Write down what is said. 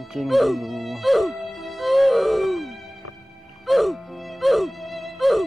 Mancing dulu.